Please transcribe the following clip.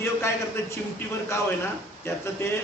देव काय करतं, चिमटीवर का होईना त्याचं ते.